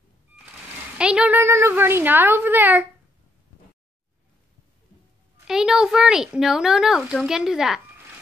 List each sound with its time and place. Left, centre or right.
0.9 s a woman's voice: centre
5.5 s speech: centre